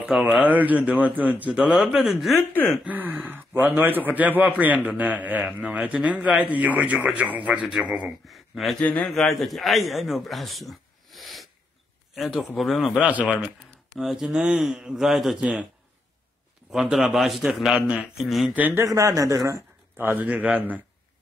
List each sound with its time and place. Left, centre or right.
0.1 s speech: centre
0.4 s a man's voice: centre
1.6 s a man's voice: centre
2.8 s a man's voice: right
8.3 s speech: centre
8.7 s a man's voice: centre
9.1 s a man's voice: centre
13.0 s speech: centre
13.9 s a man's voice: centre
16.7 s a man's voice: centre
18.2 s a man's voice: centre
18.5 s a man's voice: right
18.9 s speech: right
20.0 s a man's voice: right